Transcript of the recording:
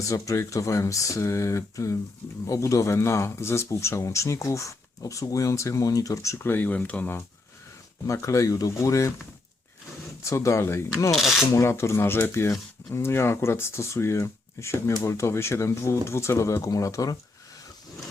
Zaprojektowałem obudowę na zespół przełączników obsługujących monitor. Przykleiłem to na kleju do góry. Co dalej? No, akumulator na rzepie. Ja akurat stosuję 7V, 7 dwucelowy akumulator.